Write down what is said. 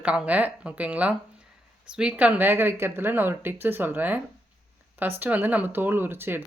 இருக்காங்க. ஓகேங்களா? Sweet corn வேக வைக்கிறதுல நான் ஒரு டிப்ஸு சொல்கிறேன். ஃபஸ்ட்டு வந்து நம்ம தோல் உரித்து.